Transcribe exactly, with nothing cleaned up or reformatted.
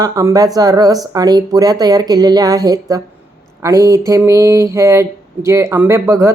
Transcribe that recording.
आंब्याचा रस आणि पुऱ्या तयार केलेल्या आहेत. आणि इथे मी हे जे आंबे बघत.